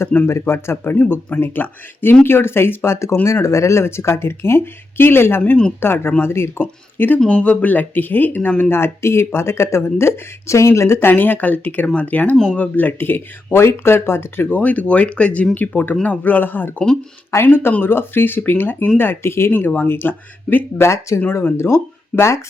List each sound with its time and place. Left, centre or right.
0.3 s speech: left
7.2 s speech: centre
8.7 s speech: left
11.1 s speech: left
14.6 s speech: left
20.8 s speech: left